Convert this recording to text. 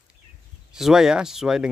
Sesuai ya, sesuai dengan.